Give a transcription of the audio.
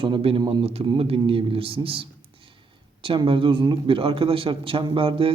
Sonra benim anlatımımı dinleyebilirsiniz. Çemberde uzunluk 1. Arkadaşlar, çemberde